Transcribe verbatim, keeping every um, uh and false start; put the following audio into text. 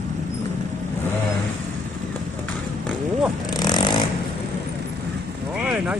おお、おい、ナイ。